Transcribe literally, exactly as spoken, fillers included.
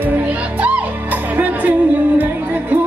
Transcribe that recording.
เพราะถึงอย่างไรเธอคง